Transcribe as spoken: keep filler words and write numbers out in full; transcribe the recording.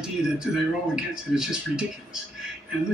Idea that they're all against it is just ridiculous. And